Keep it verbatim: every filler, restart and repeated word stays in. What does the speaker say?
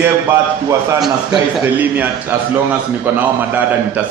Gave birth to a son na sky is the limit. As long as niko nao madada nita.